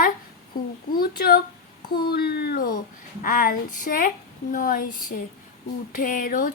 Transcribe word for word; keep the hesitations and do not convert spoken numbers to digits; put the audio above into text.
খুকু চোখ খুলল, আলসে নয় সে, উঠে।